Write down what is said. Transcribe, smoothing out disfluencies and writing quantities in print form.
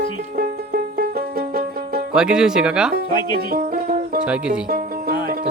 কয় কেজি হয়েছে কাকা? 6 KG. 6 KG. তো।